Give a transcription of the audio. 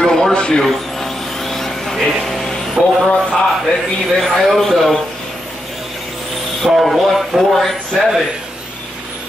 The horseshoe. It's Volker on top, then me, then Hyoto. Car 1, 4, and 7.